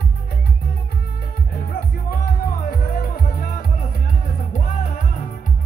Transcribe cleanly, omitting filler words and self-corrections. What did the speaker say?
El próximo año estaremos allá con los Señores de San Juan, ¿verdad?